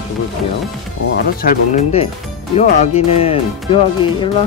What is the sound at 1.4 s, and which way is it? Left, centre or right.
Speech, left.